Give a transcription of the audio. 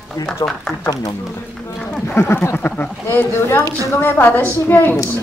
1.0입니다. 네, 노량 죽음의 바다 12월.